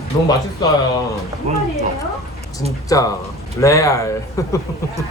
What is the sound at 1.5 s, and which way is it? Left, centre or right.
Speech, right.